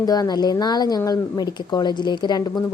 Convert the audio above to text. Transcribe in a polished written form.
എന്തുവാന്നല്ലേ, നാളെ ഞങ്ങൾ മെഡിക്കൽ കോളേജിലേക്ക് 2-3.